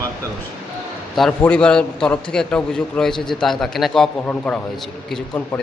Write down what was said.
আক্তার হোসেন। তার পরিবারের তরফ থেকে একটা অভিযোগ রয়েছে যে তাকে নাকি অপহরণ করা হয়েছিল, কিছুক্ষণ পরে।